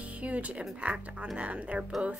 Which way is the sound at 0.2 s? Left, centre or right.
Right.